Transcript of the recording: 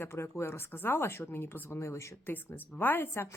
Про яку я розказала, що от мені позвонили, що тиск не збивається.